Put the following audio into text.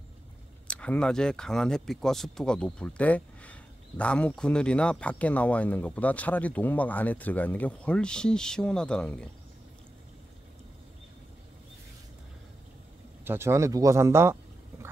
한낮에 강한 햇빛과 습도가 높을 때 나무 그늘이나 밖에 나와 있는 것보다 차라리 농막 안에 들어가 있는 게 훨씬 시원하다는 게. 자, 저 안에 누가 산다?